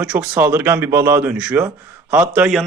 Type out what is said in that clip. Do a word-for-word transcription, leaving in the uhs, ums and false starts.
Çok saldırgan bir balığa dönüşüyor. Hatta yanına